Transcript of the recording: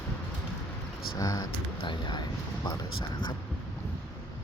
สาธุตายายปกปักรักษาครับ